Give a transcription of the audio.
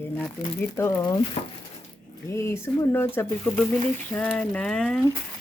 Natin dito. Okay, sumunod, sabi ko bumili siya ng